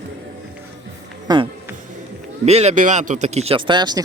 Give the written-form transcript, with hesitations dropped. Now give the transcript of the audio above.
Біля бювету такий час теж.